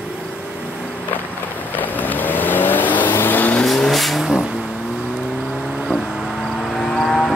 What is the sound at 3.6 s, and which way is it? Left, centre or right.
Vehicle, centre.